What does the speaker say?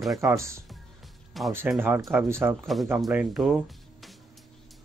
Records of send hard copy, soft copy complaint to.